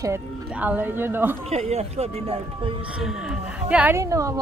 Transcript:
I'll let you know. Okay, yeah, let me know, please. Yeah, I didn't know.